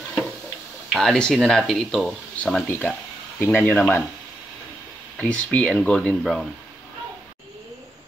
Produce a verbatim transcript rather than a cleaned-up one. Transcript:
Aalisin na natin ito sa mantika. Tingnan nyo naman. Crispy and golden brown.